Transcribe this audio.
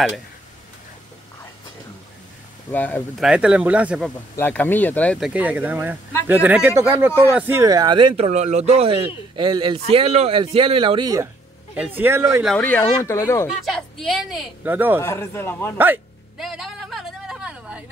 Dale. Va, traete la ambulancia, papá. La camilla, traete aquella que tenemos allá. Pero tenés que tocarlo todo así, ve, adentro, los dos, el cielo y la orilla. El cielo y la orilla juntos, los dos. Bichas tiene. Los dos. Agárrese la mano. ¡Ay! Dame la mano, dame la mano.